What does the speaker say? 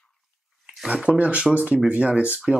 La première chose qui me vient à l'esprit.